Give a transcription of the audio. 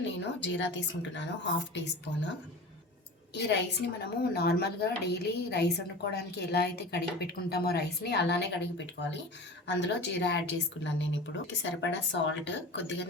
నేను జీరా తీసుకుంటున్నాను, half tea spoon. ఈ రైస్ని మనము నార్మల్గా డైలీ రైస్ వండుకోవడానికి ఎలా అయితే కడిగి పెట్టుకుంటామో రైస్ని అలానే కడిగి పెట్టుకోవాలి. అందులో జీరా యాడ్ చేసుకున్నాను నేను. ఇప్పుడు సరిపడా సాల్ట్, కొద్దిగా.